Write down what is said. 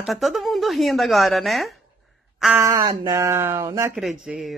Tá todo mundo rindo agora, né? Ah, não, não acredito.